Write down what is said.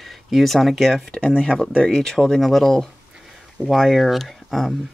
use on a gift, and they're each holding a little wire.